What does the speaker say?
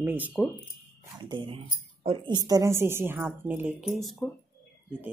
में इसको डाल दे रहे हैं और इस तरह से इसे हाथ में लेके इसको।